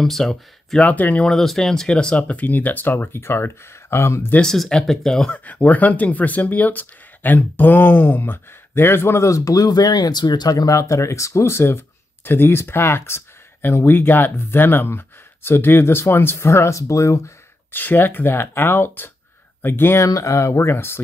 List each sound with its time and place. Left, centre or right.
0.0 s speech: centre
0.7 s speech: left
1.2 s speech: centre; by 4.3 s left
4.6 s speech: centre
5.4 s speech: left
9.3 s speech: left
17.6 s speech: left
20.0 s speech: left